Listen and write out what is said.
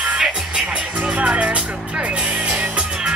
Group 3.